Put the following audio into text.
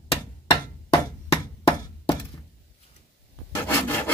(no speech)